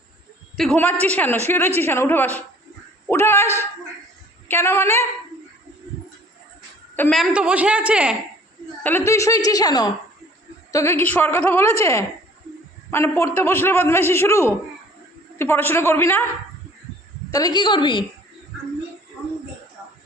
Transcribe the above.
তুই ঘুমাচ্ছিস কেন? শুয়ে রয়েছিস কেন? উঠে বাস, উঠে বাস। কেন মানে? তো ম্যাম তো বসে আছে, তাহলে তুই শুয়েছিস কেন? তোকে কি শোয়ার কথা বলেছে? মানে পড়তে বসলে বদমাইশি শুরু? তুই পড়াশোনা করবি না? তাহলে কি করবি? আমি ফোন দেখবো।